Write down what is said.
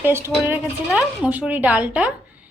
Paste করে রেখেছিলাম মুসুরি ডালটা।